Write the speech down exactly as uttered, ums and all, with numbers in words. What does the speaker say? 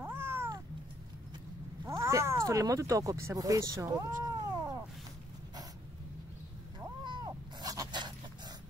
Στο λαιμό του το έκοψες από πίσω. Το έκοψα.